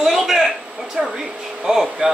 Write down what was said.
A little bit! What's our reach? Oh, God.